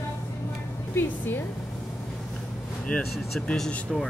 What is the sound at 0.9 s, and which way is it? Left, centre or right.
Speech, left.